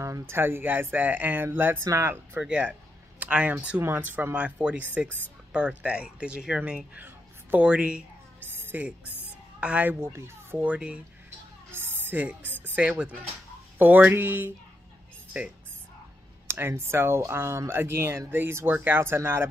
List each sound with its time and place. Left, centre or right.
0.0 s speech: right
1.9 s speech: right
2.4 s speech: centre
8.4 s a sound: right
9.6 s speech: centre
9.9 s speech: right
10.6 s speech: centre
11.7 s a sound: right
12.6 s speech: centre